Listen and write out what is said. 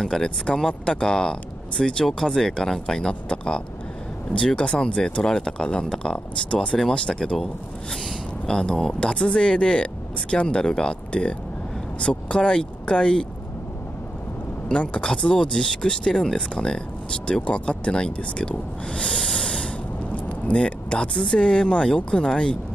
んかで捕まったか、追徴課税かなんかになったか、重加算税取られたかなんだか、ちょっと忘れましたけど、脱税でスキャンダルがあって、そっから一回、なんか活動自粛してるんですかね。ちょっとよくわかってないんですけど。ね、脱税、まあ良くない。